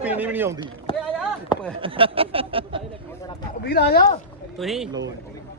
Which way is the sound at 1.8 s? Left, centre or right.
Right.